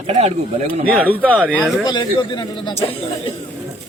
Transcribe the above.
అక్కడే అడుగు, భలేగున్నా. నేను అడుగుతా.